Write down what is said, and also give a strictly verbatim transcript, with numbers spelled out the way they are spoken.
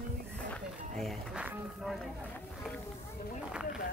Ayan.